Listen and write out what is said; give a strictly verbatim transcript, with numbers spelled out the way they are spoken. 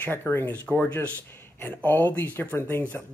Checkering is gorgeous, and all these different things that